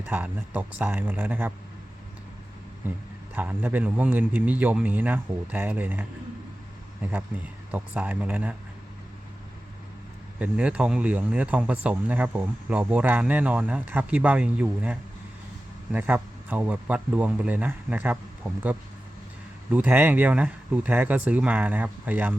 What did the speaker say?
ฐานนะตกทรายหมดแล้วนะครับ นี่ฐานถ้าเป็นหลวงพ่อเงินพิมพ์นิยมอย่างนี้นะโหแท้เลยนะฮะ นะครับนี่ตกทรายมาแล้วนะ เป็นเนื้อทองเหลืองเนื้อทองผสมนะครับ ผมหล่อโบราณแน่นอนนะครับขี้เบ้ายังอยู่ นะครับ เอาแบบวัดดวงไปเลยนะครับ ผมก็ ดูแท้อย่างเดียวนะ ดูแท้ก็ซื้อมานะครับ พยายาม